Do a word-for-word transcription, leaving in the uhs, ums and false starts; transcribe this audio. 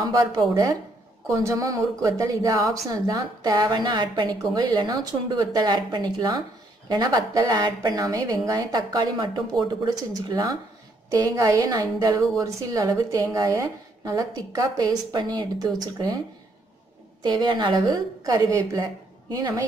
Sambar powder, கொஞ்சமாக முறுக்கு வத்தல். இது ஆப்ஷனல் தான், தேவைன்னா ஆட் பண்ணிக்கோங்க, இல்லைன்னா சுண்டு வத்தல் ஆட் பண்ணிக்கலாம். இல்லைன்னா வத்தல் ஆட் பண்ணாமல் வெங்காயம் தக்காளி மட்டும் போட்டு கூட செஞ்சுக்கலாம். தேங்காயை நான் இந்த அளவு ஒரு சில் அளவு தேங்காயை நல்லா திக்காக பேஸ்ட் பண்ணி எடுத்து வச்சுருக்கிறேன். தேவையான அளவு கறிவேப்பிலை. இனி நம்ம